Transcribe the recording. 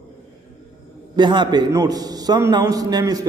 यहाँ पे notes, some nouns name.